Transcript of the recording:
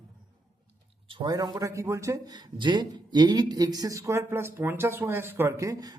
ছয়ের অঙ্কটা কি বলছে যে 8x² plus 50y স্কোয়ারকে।